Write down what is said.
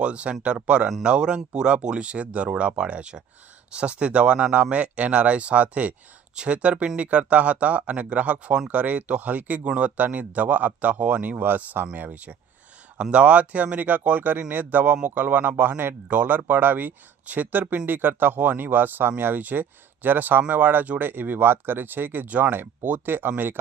Call centre પર નવરંગપુરા પોલીસે દરોડા પાડ્યા છે. સસ્તી દવાના નામે એનઆરઆઈ સાથે છેતરપિંડી કરતા હતા અને ગ્રાહક ફોન કરે તો હલકી ગુણવત્તાની દવા આપતા હોવાની વાત સામે આવી છે. અમદાવાદથી અમેરિકા કોલ કરીને દવા મોકલવાના બહાને ડોલર પડાવી છેતરપિંડી કરતા હોવાની વાત સામે આવી છે, જ્યારે સામેવાળા જોડે એવી વાત કરે છે કે જાણે પોતે અમેરિકા.